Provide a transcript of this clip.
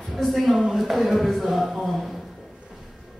First thing I want to clear up is